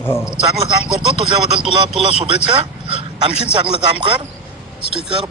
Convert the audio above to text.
चांगलं काम करतो, तुझ्याबद्दल तुला तुला शुभेच्छा. आणखीन चांगलं काम कर. स्टिकर.